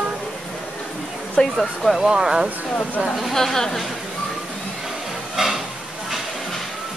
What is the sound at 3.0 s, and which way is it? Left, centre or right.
Speech, centre.